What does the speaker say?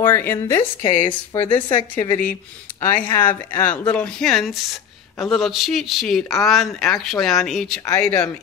Or in this case, for this activity, I have little hints, a little cheat sheet on each item.